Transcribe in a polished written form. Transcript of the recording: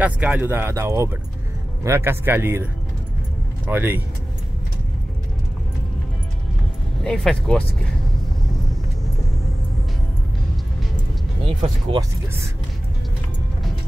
Cascalho da obra, não é a cascalheira. Olha aí. Nem faz cócega. Nem faz cócegas.